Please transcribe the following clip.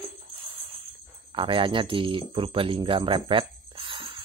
Areanya di Purbalingga Mrebet.